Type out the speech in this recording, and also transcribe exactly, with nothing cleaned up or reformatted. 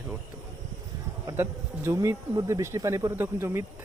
পড়তো। অর্থাৎ জমির মধ্যে বৃষ্টির পানি পড়ে তখন জমি।